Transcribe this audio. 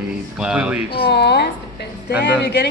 Completely. Just, Aw. Damn, you're getting.